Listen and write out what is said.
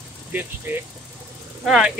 dipstick. All right.